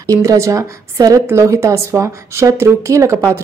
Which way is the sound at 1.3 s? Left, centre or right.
Right.